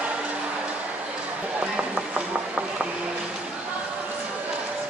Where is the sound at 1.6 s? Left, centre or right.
Right.